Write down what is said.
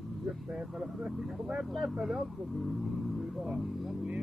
Jött felfele, mert lefele, akkor.